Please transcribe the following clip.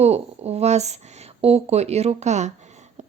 У вас око і рука.